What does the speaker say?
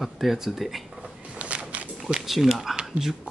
買ったやつで、こっちが10個。